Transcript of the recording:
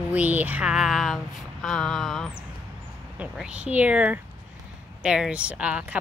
We have over here, there's a